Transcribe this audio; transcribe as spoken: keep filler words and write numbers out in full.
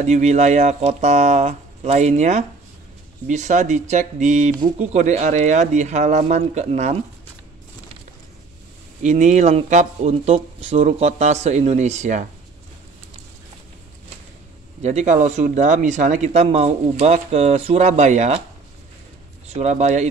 Di wilayah kota lainnya bisa dicek di buku kode area di halaman keenam. Ini lengkap untuk seluruh kota se-Indonesia. Jadi kalau sudah, misalnya kita mau ubah ke Surabaya, Surabaya.